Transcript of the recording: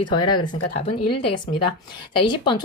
더해라 그랬으니까 답은 1 되겠습니다. 자, 20번.